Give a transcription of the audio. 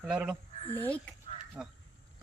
എല്ലാവരോടും. ലേക്ക്. ആ.